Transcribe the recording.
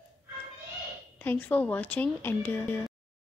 Thanks for watching and.